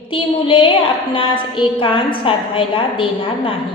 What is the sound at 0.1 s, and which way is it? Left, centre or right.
A woman's voice, left.